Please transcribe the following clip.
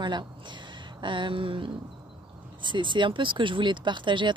Voilà. C'est un peu ce que je voulais te partager à